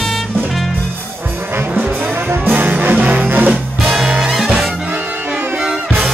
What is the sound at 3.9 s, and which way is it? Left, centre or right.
Music, centre.